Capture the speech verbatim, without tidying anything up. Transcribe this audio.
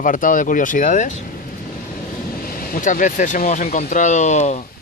Apartado de curiosidades. Muchas veces hemos encontrado.